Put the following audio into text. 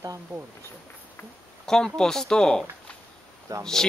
段ボールでしょ。コンポスト、